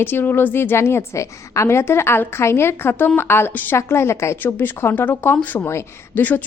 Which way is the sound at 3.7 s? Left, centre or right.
Left.